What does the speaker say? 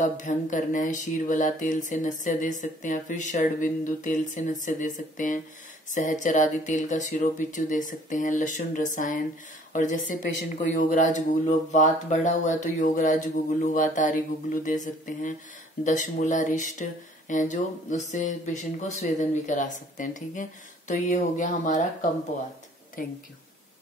अभ्यंग करना है, क्षीरबला तेल से नस्य दे सकते हैं, फिर षडबिंदु तेल से नस्य दे सकते हैं, सहचरादि तेल का शिरोपिचु दे सकते हैं, लहसुन रसायन। और जैसे पेशेंट को योगराज गुगलू, वात बढ़ा हुआ है तो योगराज गुगलू, वातारी गुगलू दे सकते हैं, दशमूला रिष्ट है जो उससे पेशेंट को स्वेदन भी करा सकते हैं। ठीक है, तो ये हो गया हमारा कंपवात। Thank you.